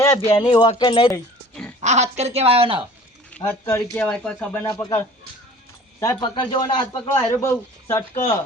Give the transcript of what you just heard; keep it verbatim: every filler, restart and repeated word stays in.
એ બેની હોકે નહીં. આ હાથ કર કેવાયો ના. હાથ કરી કેવાય, કોઈ ખબર ના. પકડ સાહેબ, પકડજો અને હાથ પકડો. હારે બહુ સટક.